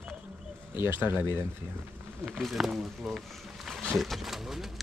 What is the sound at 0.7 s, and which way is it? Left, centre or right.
Speech, right.